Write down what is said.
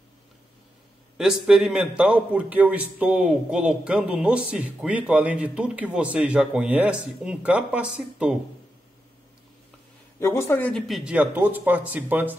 Experimental porque eu estou colocando no circuito, além de tudo que vocês já conhecem, um capacitor. Eu gostaria de pedir a todos os participantes